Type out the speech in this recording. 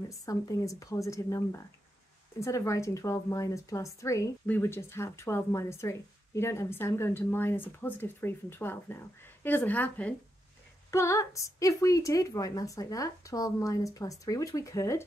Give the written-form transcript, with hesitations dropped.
That something is a positive number. Instead of writing 12 minus plus 3, we would just have 12 minus 3. You don't ever say, I'm going to minus a positive 3 from 12 now. It doesn't happen. But if we did write maths like that, 12 minus plus 3, which we could,